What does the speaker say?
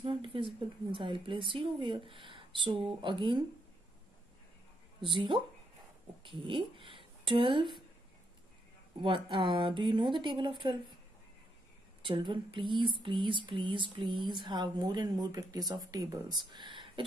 Not divisible means I'll place 0 here. So again 0. Okay. 12. 1, do you know the table of 12? Children, please, please, please, please have more and more practice of tables. It